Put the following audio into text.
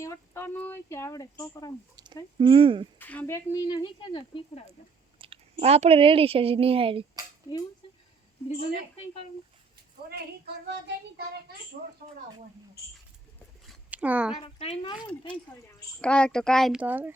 Auto ન હોય કે આવડે છોકરાને. આ બે મહિના શીખે છે, શીખડાવજો. આપણે રેડી છે હજી નિહાળી. એવું છે, બીજું નથી કઈ કરવું? હા. તારે કાંઈ આવે ને કઈ સળિયા. કાંઈક તો કાયમ તો આવે.